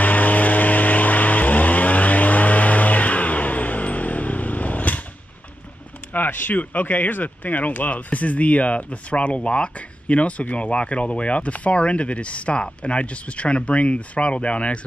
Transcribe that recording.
Ah, shoot. Okay, here's a thing I don't love. This is the throttle lock, you know, so if you want to lock it all the way up, the far end of it is stop, and I just was trying to bring the throttle down. I